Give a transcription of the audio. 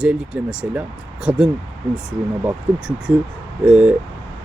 Özellikle mesela kadın unsuruna baktım. Çünkü